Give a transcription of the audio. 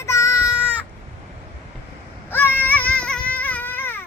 다.